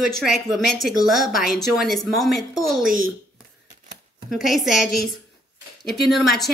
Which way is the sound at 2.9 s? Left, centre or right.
Right.